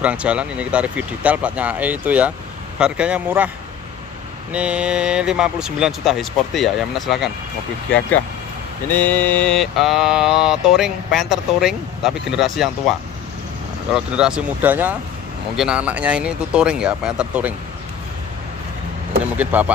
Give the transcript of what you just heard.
Seberang jalan ini kita review detail, platnya AE itu ya. Harganya murah. Ini 59 juta Hi Sporty ya, yang minat silakan. Mobil gagah. Ini touring, Panther touring, tapi generasi yang tua. Nah, kalau generasi mudanya mungkin anaknya ini itu touring ya, Panther touring. Ini mungkin bapak.